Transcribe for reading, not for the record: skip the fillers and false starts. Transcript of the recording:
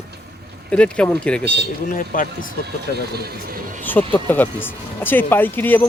Rate কেমন কি রেখেছেন? এগুলো পার পিস 70 টাকা করে পিস। 70 টাকা পিস। আচ্ছা, এই পাইকারি এবং